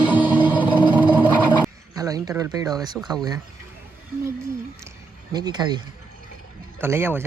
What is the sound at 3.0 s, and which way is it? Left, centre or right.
Speech, centre.